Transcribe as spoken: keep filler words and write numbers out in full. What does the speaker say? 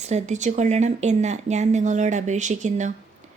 ശ്രദ്ധിച്ചു കൊള്ളണം എന്ന് ഞാൻ നിങ്ങളോട് അപേക്ഷിക്കുന്നു.